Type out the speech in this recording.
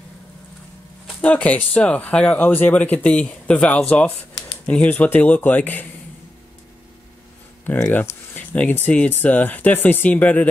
Okay, so I was able to get the valves off, and here's what they look like. There we go. Now you can see it's definitely seen better